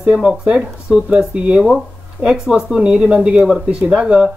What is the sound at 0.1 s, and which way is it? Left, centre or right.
Speech, centre.